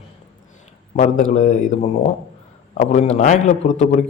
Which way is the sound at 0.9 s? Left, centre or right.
Left.